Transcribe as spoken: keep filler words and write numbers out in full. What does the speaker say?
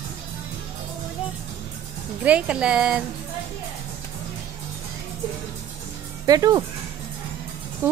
Grey colour. Petu.